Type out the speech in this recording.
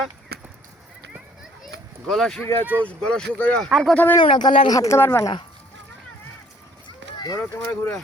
গলা শিখায়, গলা শুকায়া। আর কথা বলো না, তাহলে আর হাঁটতে পারবে না। ধরো ক্যামেরা ঘুরে।